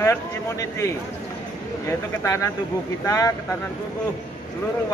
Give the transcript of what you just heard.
Herd immunity, yaitu ketahanan tubuh kita, ketahanan tubuh seluruh.